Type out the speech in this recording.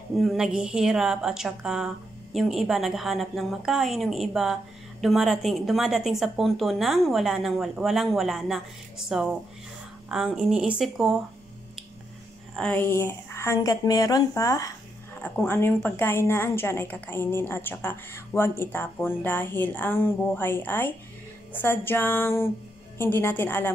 Naghihirap at saka yung iba naghahanap ng makain, yung iba dumadating sa punto ng walang wala na. So, ang iniisip ko ay hanggat meron pa, kung ano yung pagkain na andyan ay kakainin at saka huwag itapon dahil ang buhay ay sadyang hindi natin alam.